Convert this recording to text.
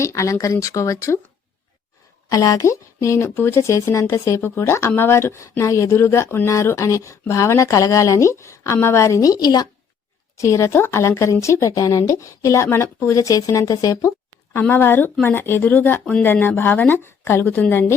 అలంకరించుకోవచ్చు. అలాగే నేను పూజ చేసినంతసేపు కూడా అమ్మవారు నా ఎదురుగా ఉన్నారు అనే భావన కలగాలని అమ్మవారిని ఇలా చీరతో అలంకరించి పెట్టానండి. ఇలా మనం పూజ చేసినంతసేపు అమ్మవారు మన ఎదురుగా ఉందన్న భావన కలుగుతుందండి.